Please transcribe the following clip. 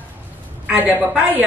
Ada pepaya.